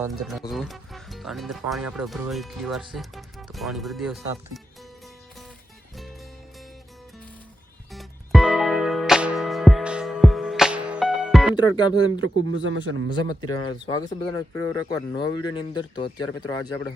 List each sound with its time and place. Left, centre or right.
0.0 s speech: centre
7.9 s music: centre
11.5 s speech: centre
12.2 s speech: right
13.2 s speech: centre